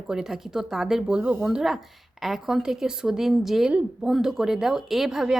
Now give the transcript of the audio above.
করে থাকি। তো তাদের বলবো বন্ধুরা, এখন থেকে সুদিন জেল বন্ধ করে দাও। এভাবে।